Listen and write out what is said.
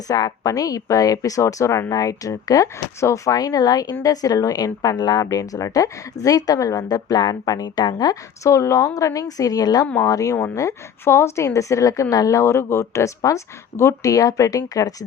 Act பண்ணி இப்போ எபிசோட்ஸும் run ஆகிட்டு இருக்கு. ஸோ ஃபைனலாக இந்த சீரியலும் எண்ட் பண்ணலாம் அப்படின்னு சொல்லிட்டு ஜீ தமிழ் வந்து பிளான் பண்ணிட்டாங்க. So long running சீரியலில் மாரியும் ஒன்று. ஃபர்ஸ்ட் இந்த சீரியலுக்கு நல்ல ஒரு good response, good TRP rating கிடச்சிது.